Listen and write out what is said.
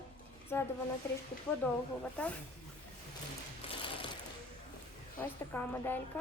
Ззаду вона трішки подовгувата. Ось така моделька.